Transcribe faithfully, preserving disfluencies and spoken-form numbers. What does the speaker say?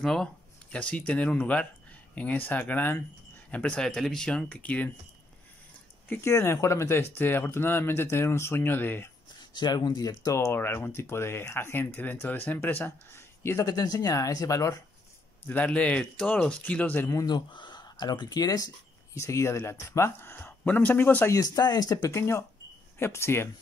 Nuevo y así tener un lugar en esa gran empresa de televisión que quieren que quieren mejor, este, afortunadamente tener un sueño de ser algún director, algún tipo de agente dentro de esa empresa, y es lo que te enseña ese valor de darle todos los kilos del mundo a lo que quieres y seguir adelante, ¿va? Bueno, mis amigos, ahí está este pequeño F C M.